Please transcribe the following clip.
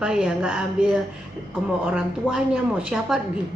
Ya nggak ambil mau orang tuanya mau siapa.